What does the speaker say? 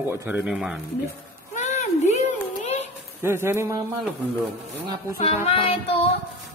Kok jarene mandi? Mandi. Ya jane mama lo belum. Ngapusi Mama itu.